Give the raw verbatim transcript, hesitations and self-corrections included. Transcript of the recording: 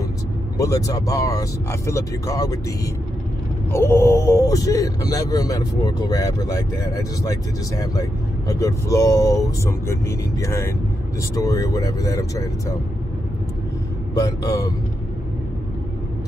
Bullets are bars. I fill up your car with the heat. Oh, shit. I'm never a metaphorical rapper like that. I just like to just have like a good flow, some good meaning behind the story or whatever that I'm trying to tell. But, um,